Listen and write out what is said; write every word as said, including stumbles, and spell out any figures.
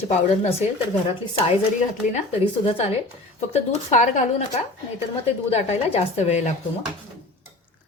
Powder नसेल तर घरातली साय जरी घातली ना तरी सुद्धा चालेल. फक्त दूध फार घालू नका, नाहीतर मग ते दूध आटायला जास्त वेळ लागतो मग.